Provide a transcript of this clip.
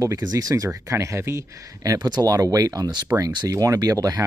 Because these things are kind of heavy and it puts a lot of weight on the spring. So you want to be able to